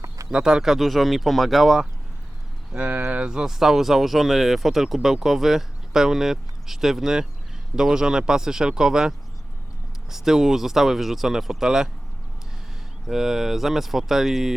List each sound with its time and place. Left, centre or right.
0.3 s speech: centre
2.7 s speech: right
13.1 s speech: centre